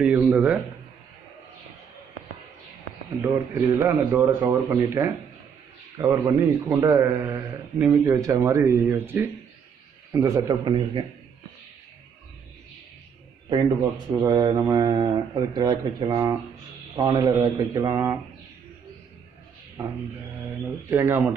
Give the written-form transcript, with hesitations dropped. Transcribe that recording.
இருந்ததை டோர் தெரியுதுல, அந்த டோரை கவர் பண்ணிட்டேன். கவர் பண்ணி கூண்டை நிமித்தி வச்ச மாதிரி வச்சு இந்த செட்டப் பண்ணியிருக்கேன். பெயிண்ட் பாக்ஸில் நம்ம அதுக்கு ரேக் வைக்கலாம், பானையில் ரேக் வைக்கலாம், அந்த தேங்காய் மட்டை.